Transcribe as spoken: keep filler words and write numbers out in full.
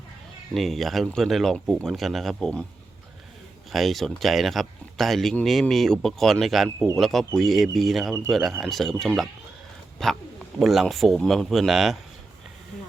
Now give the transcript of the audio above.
นี่อยากให้เพื่อนๆได้ลองปลูกเหมือนกันนะครับผม ใครสนใจนะครับ ใต้ลิงก์นี้มีอุปกรณ์ในการปลูกแล้วก็ปุ๋ย เอ บี นะครับเพื่อนๆอาหารเสริมสำหรับ ผักบนหลังโฟมนะเพื่อนๆนะ